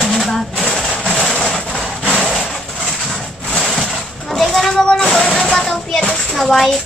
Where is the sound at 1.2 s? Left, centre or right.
Centre.